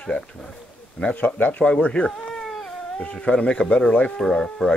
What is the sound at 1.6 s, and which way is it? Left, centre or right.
Speech, left.